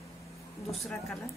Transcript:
दूसरा कलर।